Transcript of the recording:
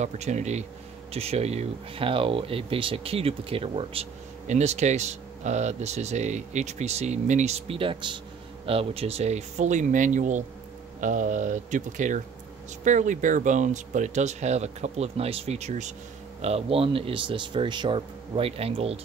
Opportunity to show you how a basic key duplicator works. In this case, this is a HPC Mini Speedex, which is a fully manual duplicator. It's fairly bare bones, but it does have a couple of nice features. One is this very sharp right-angled